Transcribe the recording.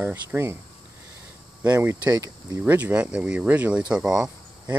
Screen. Then we take the ridge vent that we originally took off and